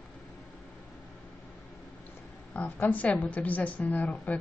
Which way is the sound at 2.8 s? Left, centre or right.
Centre.